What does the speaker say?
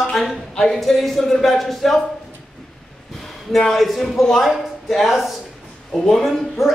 I can tell you something about yourself. Now, it's impolite to ask a woman her